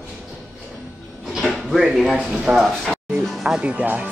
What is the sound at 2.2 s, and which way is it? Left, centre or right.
Speech, centre.